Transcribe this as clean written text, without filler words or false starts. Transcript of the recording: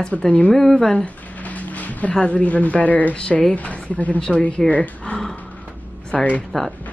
But then you move and it has an even better shape. Let's see if I can show you here. Sorry, that